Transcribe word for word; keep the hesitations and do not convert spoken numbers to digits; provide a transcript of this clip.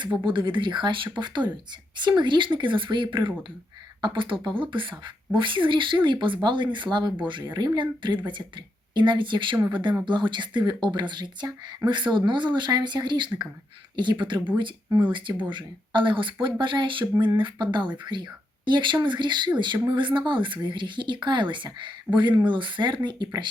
Свободу від гріха, що повторюється. Всі ми грішники за своєю природою. Апостол Павло писав: бо всі згрішили і позбавлені слави Божої, Римлян три двадцять три. І навіть якщо ми ведемо благочестивий образ життя, ми все одно залишаємося грішниками, які потребують милості Божої. Але Господь бажає, щоб ми не впадали в гріх. І якщо ми згрішили, щоб ми визнавали свої гріхи і каялися, бо Він милосердний і прощає.